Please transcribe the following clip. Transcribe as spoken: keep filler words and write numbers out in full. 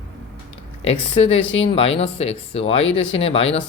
X 대신 마이너스 x, y 대신에 마이너스.